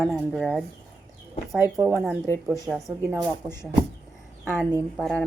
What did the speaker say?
100. 5 for 100 po siya. So, ginawa ko siya anim para.